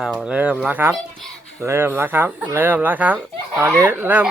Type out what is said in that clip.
เริ่มแล้วครับ เริ่มแล้วครับ เริ่มแล้วครับ ตอนนี้เริ่ม